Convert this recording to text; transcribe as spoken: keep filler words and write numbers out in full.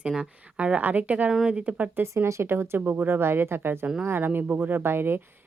না। আর আরেকটা কারণে দিতে পারতেছি না, সেটা হচ্ছে বগুড়ার বাইরে থাকার জন্য। আর আমি বগুড়ার বাইরে।